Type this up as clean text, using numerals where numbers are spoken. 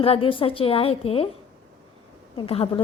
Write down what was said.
15 दिवसाचे आहेत हे. घाबरत.